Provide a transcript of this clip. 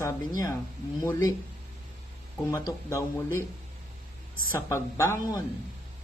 Sabi niya, muli, kumatok daw muli sa pagbangon.